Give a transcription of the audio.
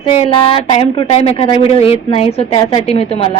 याला time to time एखादा video येत नाही, सो त्यासाठी मी तुम्हाला.